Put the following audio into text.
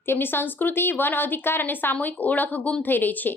તેમની સંસ્કૃતિ, વન અધિકાર અને સામૂહિક ઓળખ ગુમ થઈ રહી છે.